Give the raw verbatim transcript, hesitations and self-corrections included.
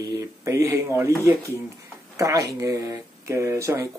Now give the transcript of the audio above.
比起我呢一件嘉慶嘅嘅雙喜。